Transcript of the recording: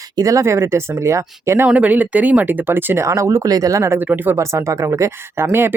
இதெல்லாம் ஃபேவரட்டிசம் இல்லையா? என்ன ஒன்று வெளியில் தெரிய மாட்டேங்குது பளிச்சுன்னு. ஆனால் உள்ளுக்குள்ளே இதெல்லாம் நடக்குது 24/7 பார்க்குறவங்களுக்கு. ரம்யா.